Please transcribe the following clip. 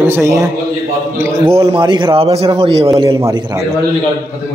भी सही है, वो अलमारी ख़राब है सिर्फ, और ये वाली अलमारी ख़राब है।